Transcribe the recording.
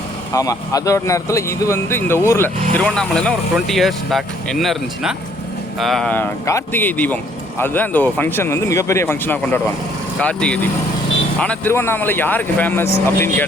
ஆமாம், அதோட நேரத்தில் இது வந்து இந்த ஊரில் திருவண்ணாமலையில் ஒரு 20 இயர்ஸ் பேக் என்ன இருந்துச்சுன்னா, கார்த்திகை தீபம். அதுதான் இந்த ஃபங்க்ஷன் வந்து மிகப்பெரிய ஃபங்க்ஷனாக கொண்டாடுவாங்க, கார்த்திகை தீபம். ஆனால் திருவண்ணாமலை யாருக்கு ஃபேமஸ் அப்படின்னு கேட்டால்